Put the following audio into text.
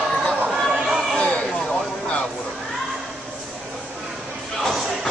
Yeah, you don't want it. No, water.